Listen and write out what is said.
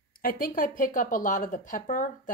I think I pick up a lot of the pepper.